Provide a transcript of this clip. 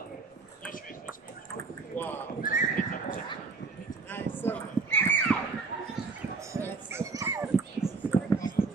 Wow. 9-7. 9-7.